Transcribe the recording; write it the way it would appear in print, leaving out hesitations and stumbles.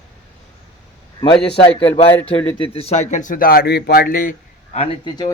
माझी सायकल बाहेर ठेवली होती, ती सायकलसुद्धा आडवी पाडली आणि तिच्यावर.